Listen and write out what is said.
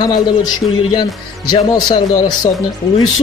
Ham aldab o'tishga ulgurgan jamoa sardori hisobni Luis.